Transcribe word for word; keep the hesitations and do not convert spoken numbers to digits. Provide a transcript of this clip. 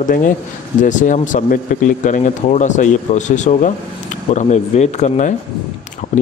देंगे। जैसे हम सबमिट पे क्लिक करेंगे थोड़ा सा ये प्रोसेस होगा और हमें वेट करना है। और।